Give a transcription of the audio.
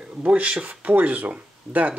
Больше в пользу. Да,